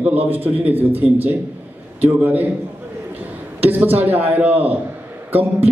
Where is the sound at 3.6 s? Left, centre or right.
Right.